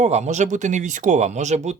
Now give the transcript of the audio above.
Може бути не військова, може бути.